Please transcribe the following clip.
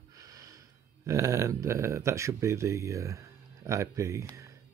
And that should be the IP.